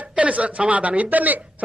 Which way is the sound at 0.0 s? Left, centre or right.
Right.